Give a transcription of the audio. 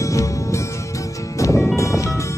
(no speech)